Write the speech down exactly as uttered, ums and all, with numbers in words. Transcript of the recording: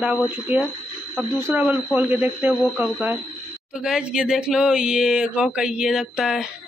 खराब हो चुकी है। अब दूसरा बल्ब खोल के देखते हैं वो कब का है। तो गाइस ये देख लो, ये गाँव का ये लगता है।